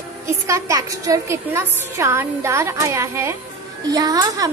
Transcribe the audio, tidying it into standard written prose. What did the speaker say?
इसका टेक्सचर कितना शानदार आया है। यहाँ हम।